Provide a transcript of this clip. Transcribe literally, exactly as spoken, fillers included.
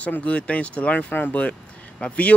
Some good things to learn from, but my V